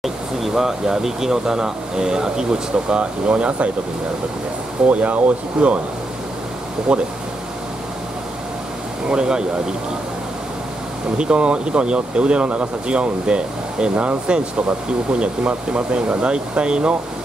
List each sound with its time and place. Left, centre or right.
0.6 s speech: centre; by 3.7 s right
4.8 s speech: right
5.6 s speech: right
6.9 s speech: right
9.1 s speech: right
11.1 s speech: right